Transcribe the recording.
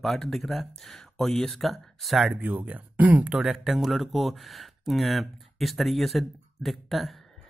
Part दिख रहा है और ये इसका साइड व्यू हो गया। तो रेक्टेंगुलर को इस तरीके से दिखता है।